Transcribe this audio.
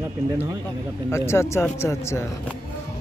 পিন্ধে নহয়, এনেকা পিন্ধে। আচ্ছা, আচ্ছা, আচ্ছা, আচ্ছা।